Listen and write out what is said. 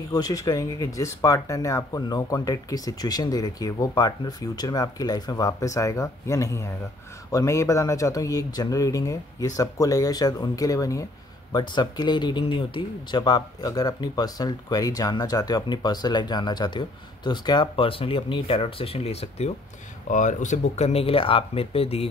कोशिश करेंगे कि जिस पार्टनर ने आपको नो कॉन्टैक्ट की सिचुएशन दे रखी है वो पार्टनर फ्यूचर में आपकी लाइफ में वापस आएगा या नहीं आएगा। और मैं ये बताना चाहता हूँ, ये एक जनरल रीडिंग है, ये सबको लगेगा शायद उनके लिए बनी है, बट सबके लिए रीडिंग नहीं होती। जब आप अगर अपनी पर्सनल क्वेरी जानना चाहते हो, अपनी पर्सनल लाइफ जानना चाहते हो, तो उसके आप पर्सनली अपनी टैरोट सेशन ले सकते हो। और उसे बुक करने के लिए आप मेरे पे दी